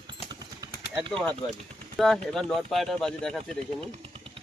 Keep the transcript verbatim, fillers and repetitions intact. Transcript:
একদম হাত বাজি। এবার নর পায়রাটার বাজি দেখাচ্ছি, দেখে নিন।